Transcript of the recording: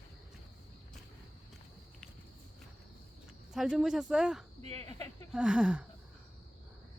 잘 주무셨어요? 네.